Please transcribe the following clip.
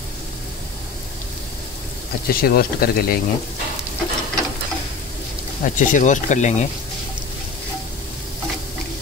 अच्छे से रोस्ट करके लेंगे, अच्छे से रोस्ट कर लेंगे।